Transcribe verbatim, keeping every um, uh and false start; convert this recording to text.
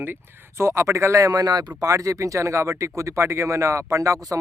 So అప్పటికల్లా ఏమైనా ఇప్పుడు పాడి చేపించాను కాబట్టి కొద్దిపాటికి ఏమైనా పండాకు.